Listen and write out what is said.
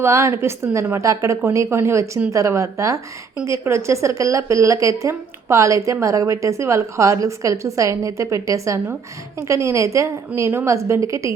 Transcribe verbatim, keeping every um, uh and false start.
అనిపిస్తుంది అనమాట అక్కడ కొని కొని వచ్చిన తర్వాత. ఇంక ఇక్కడ వచ్చేసరికల్లా పిల్లలకైతే పాలైతే మరగబెట్టేసి వాళ్ళకి హార్లిక్స్ కలిపి సైడ్ అయితే పెట్టేశాను. ఇంకా నేనైతే నేను మా హస్బెండ్కి టీ.